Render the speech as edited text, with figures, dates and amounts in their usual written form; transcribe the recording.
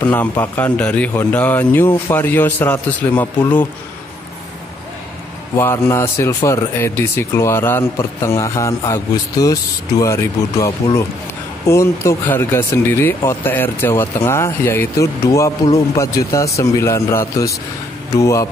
Penampakan dari Honda New Vario 150 warna silver edisi keluaran pertengahan Agustus 2020. Untuk harga sendiri OTR Jawa Tengah yaitu 24.920.000.